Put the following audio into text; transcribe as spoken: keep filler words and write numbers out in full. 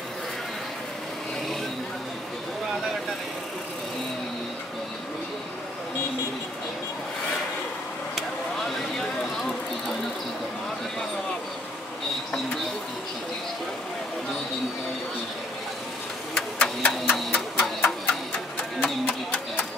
एक सौ तीस का, दो दिन का एक सौ तीस का, पहले लिए पहले पाइए, अनलिमिटेड प्लान। शहर पासपोर्ट की जानिब से धमाकेदार ऑफर, एक दिन का एक सौ तीस का, दो दिन का दो सौ बीस का, पहले लिए पहले पाइए, अनलिमिटेड प्लान।